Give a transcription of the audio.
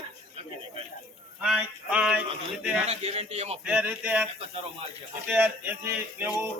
60, 5, 70, 13, 70, 70, 80, 90.